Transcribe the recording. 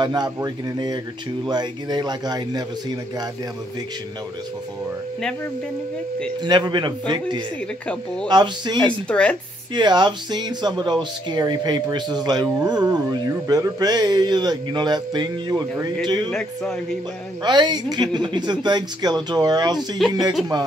Not breaking an egg or two. Like, it ain't like I ain't never seen a goddamn eviction notice before. Never been evicted. Never been evicted. But we've seen a couple. I've seen as threats. Yeah, I've seen some of those scary papers. It's like, ooh, you better pay. It's like, you know that thing you agreed to? Next time, He-Man. Right? He said, thanks, Skeletor. I'll see you next month.